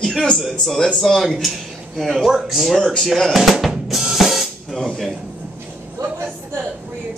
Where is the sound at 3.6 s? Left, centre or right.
Centre.